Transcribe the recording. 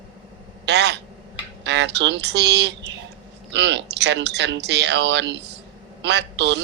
จ้า 504 คันสิเอาอันมักตัว